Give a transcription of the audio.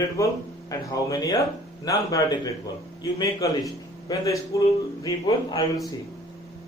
And how many are non-biodegradable. You make a list. When the school will reopen, I will see.